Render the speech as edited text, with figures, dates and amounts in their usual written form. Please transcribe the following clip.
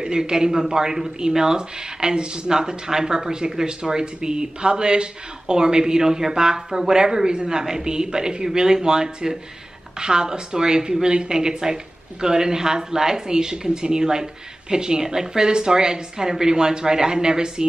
They're getting bombarded with emails and it's just not the time for a particular story to be published, or maybe you don't hear back for whatever reason that might be. But if you really want to have a story, if you really think it's like good and has legs, then you should continue like pitching it. Like for this story, I just kind of really wanted to write it. I had never seen